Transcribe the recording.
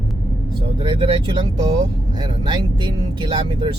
So dire-diretso lang to. Ayan, 19 kilometers.